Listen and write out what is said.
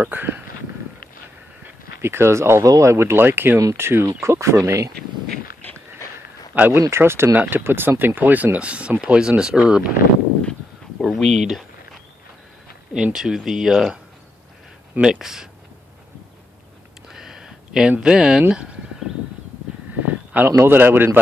Because although I would like him to cook for me, I wouldn't trust him not to put something poisonous, some poisonous herb or weed into the mix. And then I don't know that I would invite